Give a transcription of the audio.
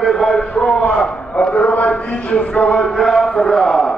Большого драматического театра.